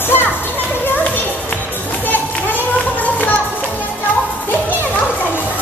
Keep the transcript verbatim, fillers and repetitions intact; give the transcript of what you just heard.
じゃあみんな手拍子、そしてやれるお友達は一緒にやっちゃおう。できるの？二人。